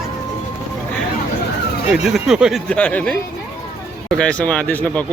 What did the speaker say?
હજી તો કોઈ જાય નહીં. ગાઈસ, અમે આદેશનો પકો.